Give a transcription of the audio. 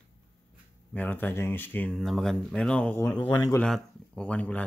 Meron tayo dyan yung skin na maganda. Meron, kukunin ko lahat. Kukunin ko lahat.